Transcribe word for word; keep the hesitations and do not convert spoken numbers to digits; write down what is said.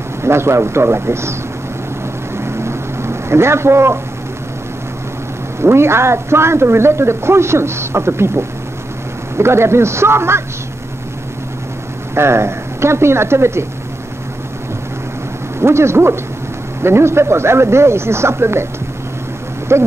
And that's why we talk like this. And therefore, we are trying to relate to the conscience of the people, because there has been so much uh, campaign activity, which is good. The newspapers, every day you see supplement. Take